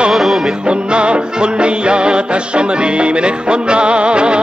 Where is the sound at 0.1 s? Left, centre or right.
Centre.